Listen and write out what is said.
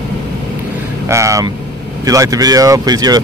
If you liked the video, please give it a